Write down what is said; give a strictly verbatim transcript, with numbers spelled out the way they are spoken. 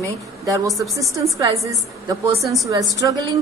There was subsistence crisis. The persons were struggling.